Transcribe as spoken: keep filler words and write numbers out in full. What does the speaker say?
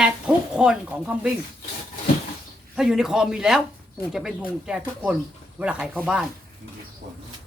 ทุกคนของคำบิ้ง ถ้าอยู่ในคอมีแล้ว ปู่จะเป็นพวงกุญแจทุกคนเวลาใครเข้าบ้าน